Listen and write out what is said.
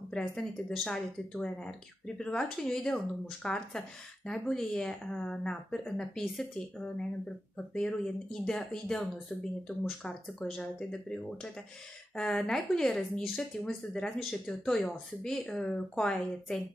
Prestanite da šaljete tu energiju. Pri privlačenju idealnog muškarca najbolje je napisati na jednom papiru jedne idealne osobine tog muškarca koje želite da privučete. Najbolje je razmišljati, umesto da razmišljate o toj osobi koja je